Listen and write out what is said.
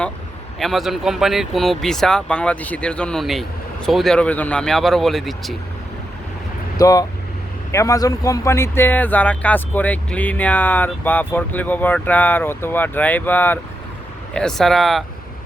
Amazon কোম্পানির কোনো visa বাংলাদেশিদের জন্য নেই সৌদি আরবের জন্য, আমি আবারও বলে দিচ্ছি। তো অ্যামাজন কোম্পানিতে যারা কাজ করে, ক্লিনার বা ফরক্লিফট অপারেটর অথবা ড্রাইভার, এছাড়া।